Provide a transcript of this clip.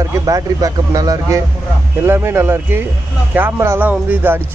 இருக்குது, battery backup நல்லாயிருக்கு, எல்லாமே நல்லாயிருக்கு. கேமராலாம் வந்து இது அடிச்சு.